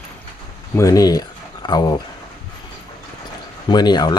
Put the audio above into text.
มื้อนี้เอา